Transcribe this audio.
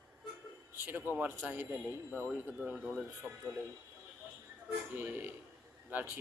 সেরকম আর চাহিদা নেই বা ওই ধরনের ঢোলের শব্দ নেই যে লাঠি।